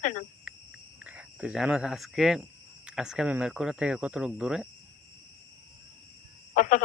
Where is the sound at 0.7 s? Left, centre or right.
Centre.